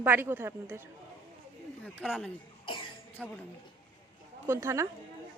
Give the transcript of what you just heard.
বাড়ি কোথায় আপনাদের? কালানাগি সাপোর্ট। কোন থানা?